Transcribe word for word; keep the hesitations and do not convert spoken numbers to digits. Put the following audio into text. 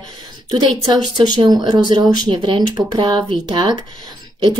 Tutaj coś, co się rozrośnie, wręcz poprawi, tak?